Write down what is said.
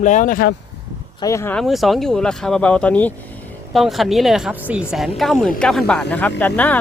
แล้วนะครับ ใครหามือสองอยู่ราคาเบาๆตอนนี้ ต้องคันนี้เลยนะครับ 499,000 บาทนะครับด้านหน้า